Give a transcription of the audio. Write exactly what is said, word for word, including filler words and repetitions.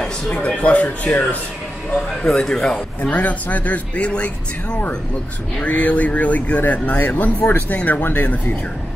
I think the plusher chairs really do help. And right outside there's Bay Lake Tower. It looks really, really good at night. I'm looking forward to staying there one day in the future.